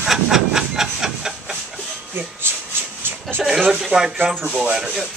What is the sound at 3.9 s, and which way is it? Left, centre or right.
Speech, centre.